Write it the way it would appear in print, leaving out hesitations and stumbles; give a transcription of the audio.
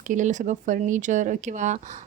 केलेलं सगळं फर्निचर किंवा.